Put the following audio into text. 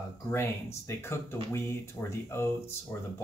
grains. They cook the wheat or the oats or the